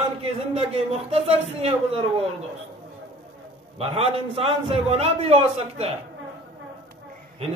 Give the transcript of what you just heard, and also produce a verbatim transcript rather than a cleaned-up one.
की जिंदगी मुख्तसर सी है बुजुर्गों और दोस्त। बहरहाल इंसान से गुनाह भी हो सकता है।